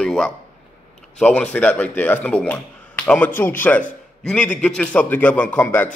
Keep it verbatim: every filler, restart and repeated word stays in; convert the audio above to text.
You out. So I want to say that right there. That's number one. Number two, Chess. You need to get yourself together and come back.